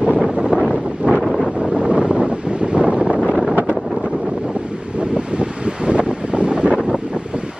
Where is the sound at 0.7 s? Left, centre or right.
Right.